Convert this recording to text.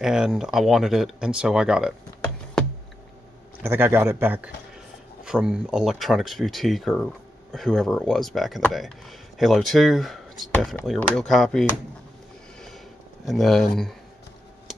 And I wanted it, and so I got it. I think I got it back from Electronics Boutique or whoever it was back in the day. Halo 2, it's definitely a real copy. And then